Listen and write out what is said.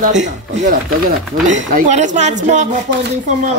Forget that, forget that, forget that. What is man smoke? More pointing from.